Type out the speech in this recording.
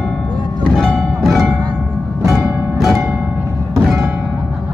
(no speech)